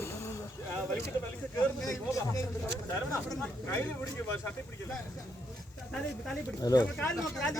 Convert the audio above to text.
Hello.